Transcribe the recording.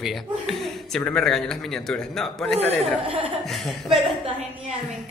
Siempre me regañan las miniaturas. No, pon esta letra. Pero está genial, me